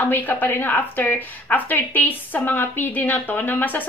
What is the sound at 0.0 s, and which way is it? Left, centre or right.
A woman's voice, left.